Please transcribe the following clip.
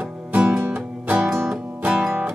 (no speech)